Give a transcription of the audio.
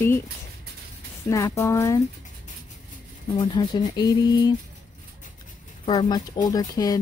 Seat, snap on, 180 for a much older kid.